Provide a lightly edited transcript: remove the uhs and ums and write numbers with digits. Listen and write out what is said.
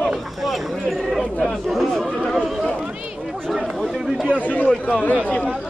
O trebuie și noi ca.